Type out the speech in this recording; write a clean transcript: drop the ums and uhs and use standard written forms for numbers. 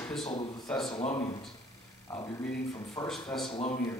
Epistle to the Thessalonians. I'll be reading from 1 Thessalonians.